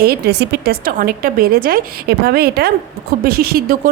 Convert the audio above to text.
এই রেসিপির টেস্টটা অনেকটা বেড়ে যায়। এভাবে এটা খুব বেশি সিদ্ধ।